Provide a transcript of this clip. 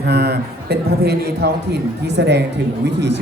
5 เป็นประเพณีท้องถิ่นที่แสดงถึงวิถีชี